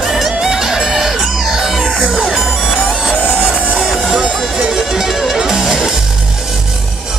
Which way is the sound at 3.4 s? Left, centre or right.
Right.